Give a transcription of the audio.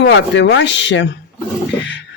Важче.